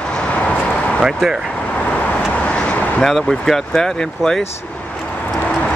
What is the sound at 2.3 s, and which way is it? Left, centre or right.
Vehicle, left.